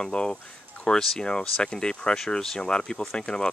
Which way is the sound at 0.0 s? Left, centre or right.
Centre.